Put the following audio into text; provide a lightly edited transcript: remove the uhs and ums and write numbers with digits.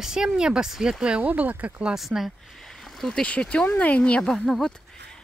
Совсем небо светлое, облако классное. Тут еще темное небо, но вот.